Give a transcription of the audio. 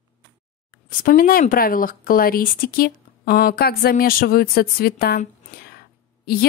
Вспоминаем правила колористики, как замешиваются цвета.